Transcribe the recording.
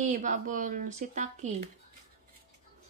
Bubble Sitaki.